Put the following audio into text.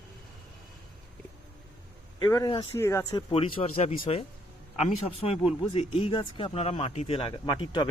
এবারে আসি এ গাছের পরিচর্যা বিষয়ে। আমি সবসময় বলবো যে এই গাছকে আপনারা মাটির টবে।